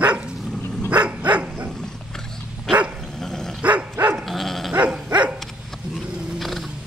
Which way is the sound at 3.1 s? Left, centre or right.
Centre.